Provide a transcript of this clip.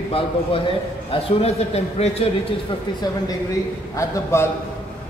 Bulb over here. As soon as the temperature reaches 57 degree at the bulb,